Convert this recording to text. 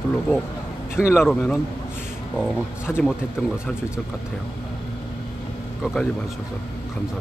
둘러고 평일날 오면은 사지 못했던 거 살 수 있을 것 같아요. 끝까지 봐주셔서 감사합니다.